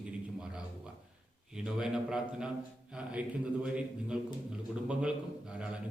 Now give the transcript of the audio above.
സ്വീകരിക്കുമാറാകുക. ഈ നൊവേന പ്രാർത്ഥന അയക്കുന്നത് വഴി നിങ്ങൾക്കും നിങ്ങളുടെ കുടുംബങ്ങൾക്കും ധാരാളം.